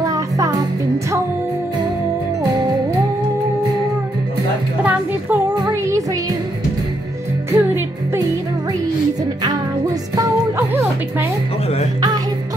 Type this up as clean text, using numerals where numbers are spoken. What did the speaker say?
Life I've been torn, but I'm here for a reason. Could it be the reason I was born? Oh, hello, big man. Oh, hello. I have